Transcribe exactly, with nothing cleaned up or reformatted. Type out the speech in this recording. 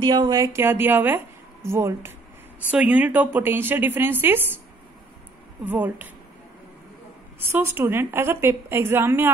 दिया हुआ है, क्या दिया हुआ है? Volt. So unit of potential difference is volt. So student, अगर एग्जाम में।